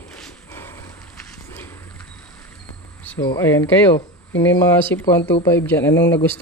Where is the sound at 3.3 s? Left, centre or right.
Centre.